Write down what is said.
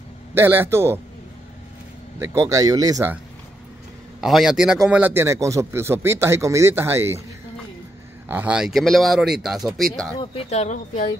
Déjale, ya estuvo. De coca y Yulisa. A doña Tina, ¿cómo la tiene? Con sopitas y comiditas ahí. Ajá, ¿y qué me le va a dar ahorita? ¿Sopita? Sopita, arroz piadito.